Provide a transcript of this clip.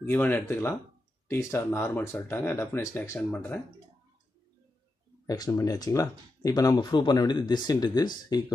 Given எடுத்துக்கலாம். D star normal சொல்லிட்டாங்க. Definition extend பண்ணுறேன். எக்ஸ்டெண்ட் பண்ணியாச்சுங்களா? இப்போ நம்ம ப்ரூவ் பண்ண வேண்டியது this into this equal.